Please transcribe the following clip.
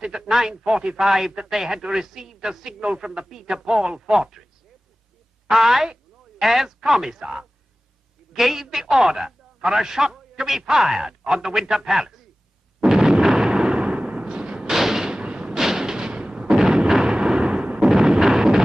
At 9:45 that they had received a signal from the Peter Paul Fortress. I, as Commissar, gave the order for a shot to be fired on the Winter Palace.